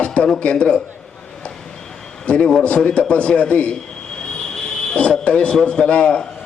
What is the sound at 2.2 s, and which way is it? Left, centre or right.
A man's voice, left.